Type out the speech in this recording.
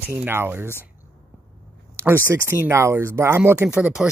$18 or $16, but I'm looking for the push.